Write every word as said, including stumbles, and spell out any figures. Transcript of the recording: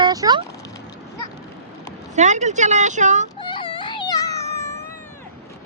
আসো, সাইকেল চালায় আসো।